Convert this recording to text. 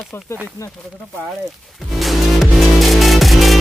सोचते थे इतना छोटा छोटा पहाड़ है।